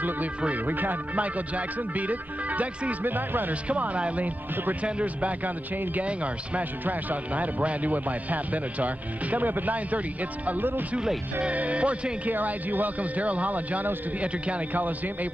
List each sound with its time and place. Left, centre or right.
0.7 s speech: right
2.9 s speech: right
3.6 s speech: right
6.8 s speech: right
12.3 s speech: right
14.7 s speech: right